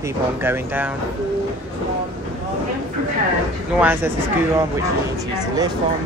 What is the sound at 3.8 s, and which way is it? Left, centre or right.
Speech, centre.